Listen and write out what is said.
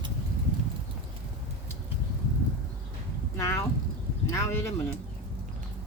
หนาว หนาวเลยเด้อมื้อนี้